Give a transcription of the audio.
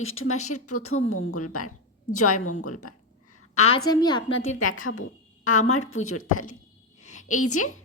জ্যৈষ্ঠ মাসের প্রথম মঙ্গলবার, জয় মঙ্গলবার। আজ আমি আপনাদের দেখাবো আমার পুজোর থালি। এই যে।